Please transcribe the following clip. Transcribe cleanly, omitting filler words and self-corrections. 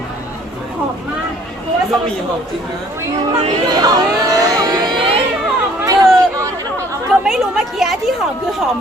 หอมมากเพราะว่า บะหมี่หอมจริงนะ คือไม่รู้เมื่อกี้ที่หอมคือหอม